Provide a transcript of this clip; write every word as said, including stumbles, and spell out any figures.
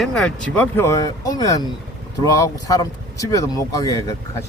옛날 집 앞에 오면 들어와갖고 사람 집에도 못 가게 그.